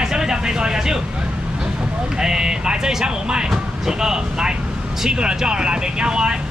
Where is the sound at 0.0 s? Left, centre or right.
Centre.